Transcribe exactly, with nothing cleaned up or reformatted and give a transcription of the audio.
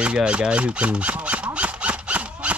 You got a guy who can.